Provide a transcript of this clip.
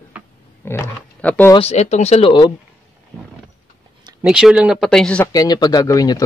Ayan. Tapos, etong sa loob, make sure lang na patay yung sasakyan nyo pag gagawin nyo to.